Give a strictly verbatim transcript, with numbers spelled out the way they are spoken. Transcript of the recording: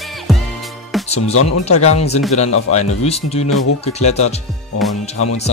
Zum Sonnenuntergang sind wir dann auf eine Wüstendüne hochgeklettert und haben uns dann